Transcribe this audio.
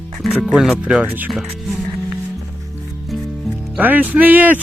Прикольна пряжечка. А і сміється.